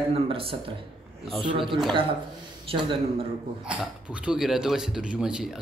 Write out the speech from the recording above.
نمبر 17، سورة الکهف 14 نمبر رکوع۔ پښتو کې راته وایي ترجمه چې۔